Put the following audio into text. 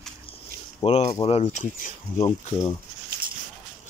Voilà le truc. Donc,